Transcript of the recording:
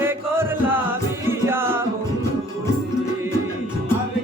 করলা বিয়া বন্ধু রে।